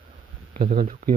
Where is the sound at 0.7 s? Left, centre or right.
Right.